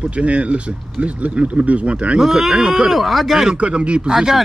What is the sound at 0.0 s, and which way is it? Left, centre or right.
Speech, right.